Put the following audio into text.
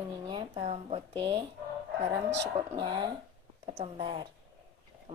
Bumbunya bawang putih, garam secukupnya, ketumbar.